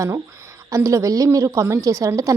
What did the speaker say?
అందులో వెళ్ళి మీరు కామెంట్ చేశారంటే తన.